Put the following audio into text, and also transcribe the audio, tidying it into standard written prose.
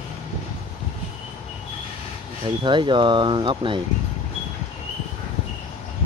Thay thế cho ốc này.